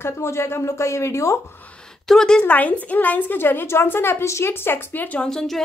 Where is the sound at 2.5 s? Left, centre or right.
Left.